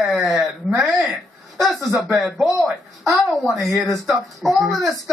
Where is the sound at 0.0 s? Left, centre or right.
Centre.